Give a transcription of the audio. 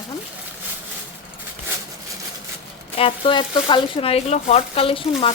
এত এত কালেকশন, আর এগুলো হট কালেকশন।